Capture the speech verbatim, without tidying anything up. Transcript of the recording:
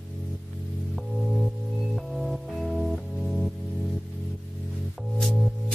(no speech)